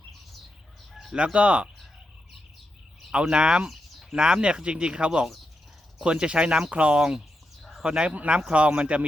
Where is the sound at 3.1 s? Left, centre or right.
Centre.